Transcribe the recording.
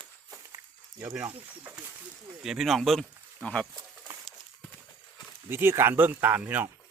เดี๋ยวพี่น้อง เดี๋ยวพี่น้องเบิ้งนะครับ วิธีการเบิ้งตาลพี่น้อง